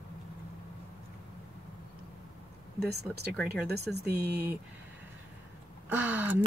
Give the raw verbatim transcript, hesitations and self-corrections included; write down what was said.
This lipstick right here, this is the uh,